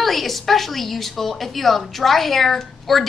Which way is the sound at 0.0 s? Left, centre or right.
Centre.